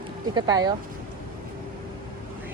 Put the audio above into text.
Ikot tayo.